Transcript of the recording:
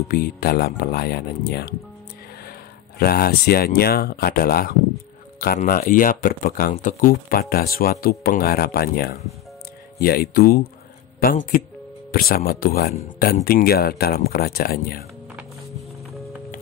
Dalam pelayanannya. Rahasianya adalah karena ia berpegang teguh pada suatu pengharapannya, yaitu bangkit bersama Tuhan dan tinggal dalam kerajaannya.